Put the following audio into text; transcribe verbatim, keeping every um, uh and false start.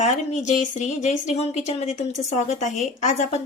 मी Jayashree, Jayashree home किचनमध्ये तुमचं स्वागत आहे. आज आपण